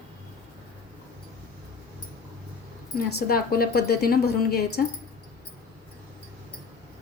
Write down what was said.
आणि असं दाखवल्या पद्धतीनं भरून घ्यायचं.